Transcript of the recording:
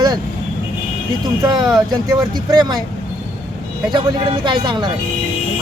कळेल की तुमचं जनतेवरती प्रेम आहे. ह्याच्या पलीकडे मी काय सांगणार आहे?